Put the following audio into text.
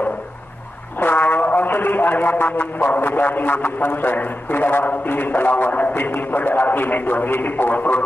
So actually, I have been informed regarding this concern when I was still in Palawan attending for the RA 9184.